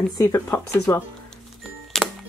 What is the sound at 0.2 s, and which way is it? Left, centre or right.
Speech, left.